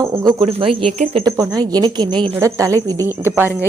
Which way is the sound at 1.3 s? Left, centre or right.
Right.